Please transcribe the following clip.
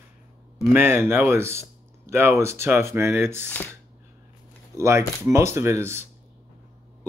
Man, that was tough, man. It's like most of it is.